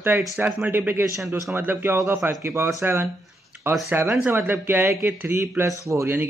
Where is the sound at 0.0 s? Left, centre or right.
Centre.